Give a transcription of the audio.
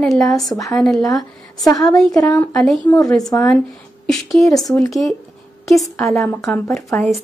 अल्लाह सुबहान अल्लाह। सहाबा कराम अलैहिमुर रिज़वान इश्क़ रसूल के किस आला मकाम पर फ़ाइज़।